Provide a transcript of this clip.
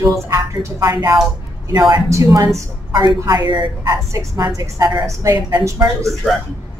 After to find out, you know, at 2 months, are you hired? At 6 months, et cetera. So they have benchmarks. So they're tracking.